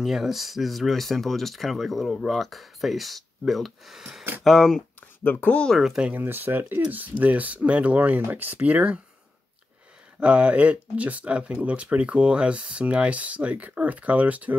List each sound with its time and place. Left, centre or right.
0.0 s speech: centre
5.2 s speech: left
5.8 s speech: centre
6.0 s speech: right
10.2 s speech: centre